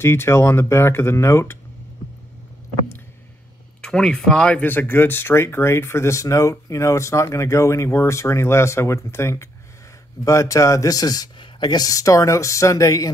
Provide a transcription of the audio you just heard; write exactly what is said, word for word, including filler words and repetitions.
Detail on the back of the note. twenty-five is a good straight grade for this note. You know, it's not gonna go any worse or any less, I wouldn't think. But uh, this is, I guess, a Star Note Sunday in.